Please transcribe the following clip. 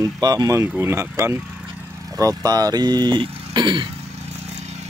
Tanpa menggunakan rotari.